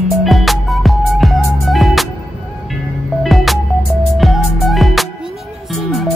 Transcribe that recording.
何々してんの？